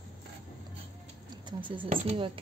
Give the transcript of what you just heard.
Entonces así va.